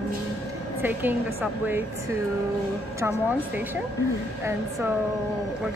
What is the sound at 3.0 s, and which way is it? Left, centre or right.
Speech, centre.